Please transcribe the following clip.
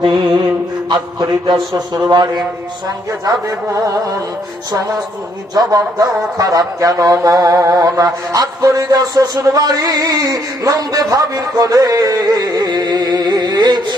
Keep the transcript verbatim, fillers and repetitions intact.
দিন আজ ফরিদার শ্বশুর বাড়ি সঙ্গে যাবে বোন, সমাজ তুমি জবাব দাও খারাপ কেন মন। আজ ফরিদার শ্বশুর বাড়ি লম্বে ভাবির কোলে।